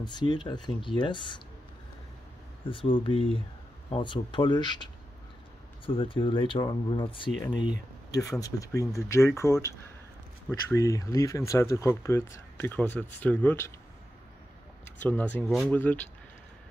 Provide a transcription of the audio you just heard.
See it? I think yes. This will be also polished so that you later on will not see any difference between the gelcoat, which we leave inside the cockpit because it's still good, so nothing wrong with it.